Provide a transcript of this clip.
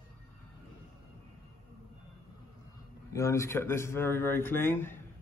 The owner's kept this very, very clean.